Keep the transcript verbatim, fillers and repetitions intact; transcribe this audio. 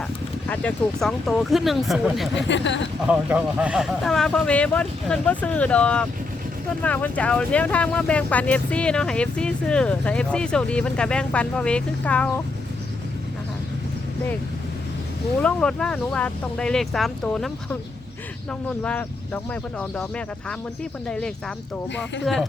อาจจะถูกสองโตขึ้นหนึ่งศูนย์ เอาครับ แต่ว่าพ่อเวบ่เพิ่นบ่ซื้อดอก เพิ่นมาเพิ่นจะเอาแนวทางมาแบ่งปัน FC เนาะให้ FC ซื้อถ้า FC โชคดีเพิ่นก็แบ่งปันพ่อเวคือเก่า นะคะ เลข หนูลงรถมาหนูว่าต้องได้เลขสามตัวนำ น้องนุ่นว่าดอกไม้เพิ่นออกดอกแม่ก็ถามเพิ่นที่เพิ่นได้เลขสามตัวบ่เพื่อ